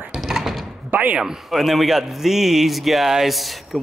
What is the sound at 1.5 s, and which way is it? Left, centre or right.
Speech, centre.